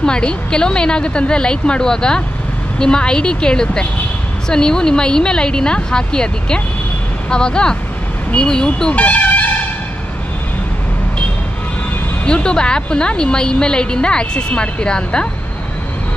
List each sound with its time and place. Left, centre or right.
0.0 s a woman's voice: centre
8.9 s music: left
12.3 s a woman's voice: centre